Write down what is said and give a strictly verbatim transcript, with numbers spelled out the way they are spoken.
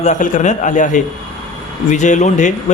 दाखल करण्यात आले आहे. विजय लोंढे.